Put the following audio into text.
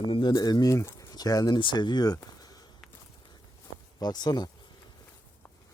Kendinden emin, kendini seviyor. Baksana.